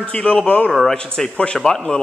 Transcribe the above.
Turnkey little boat, or I should say push a button little